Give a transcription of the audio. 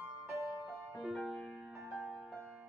(no speech)